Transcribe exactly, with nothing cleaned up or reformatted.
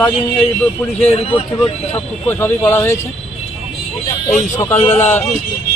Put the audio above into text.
সারাদিন এই পুলিশের রিপোর্ট টিপোর্ট সব সবই করা হয়েছে। এই সকালবেলা।